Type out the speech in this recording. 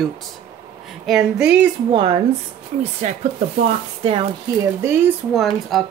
And these ones, let me see, I put the box down here. These ones are